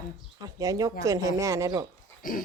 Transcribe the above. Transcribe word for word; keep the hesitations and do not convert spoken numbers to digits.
อ่ะเดี๋ยวยกขึ้นให้แม่นะลูก